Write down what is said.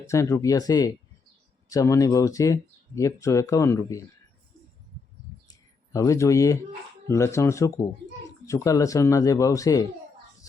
61 રૂપિયા છે. સામાન્ય ભાવ છે 151 રૂપિયા. હવે જોઈએ લસણ સૂકું. સૂકા લસણના જે ભાવ છે.